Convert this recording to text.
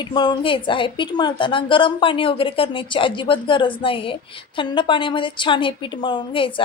पीठ मळून घ्यायचं आहे. पीठ मळताना गरम पाणी वगैरे करण्याची अजिबात गरज नाही आहे. थंड पाण्यामध्ये छान हे पीठ मळून घ्यायचं.